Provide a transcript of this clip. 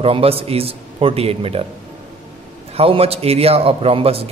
Rhombus is 48 meter. How much area of rhombus